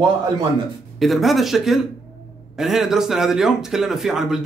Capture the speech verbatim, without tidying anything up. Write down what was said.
والمؤنث. إذا بهذا الشكل انهينا درسنا لهذا اليوم، تكلمنا فيه عن.